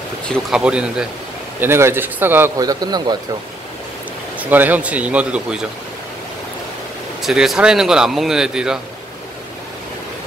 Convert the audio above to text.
뒤로 가버리는데 얘네가 이제 식사가 거의 다 끝난 것 같아요. 중간에 헤엄치는 잉어들도 보이죠. 쟤들이 살아있는 건 안 먹는 애들이라.